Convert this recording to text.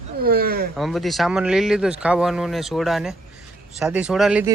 અમે બધી સામાન લઈ લીધું છે, ખાવાનું ને સોડા ને સાદી સોડા લીધી.